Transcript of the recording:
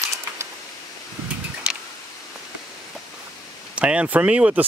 And for me with the